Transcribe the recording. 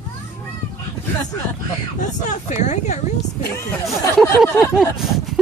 That's not fair. I got real spankings.